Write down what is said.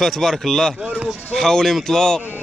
تبارك الله، حاولي مطلوق.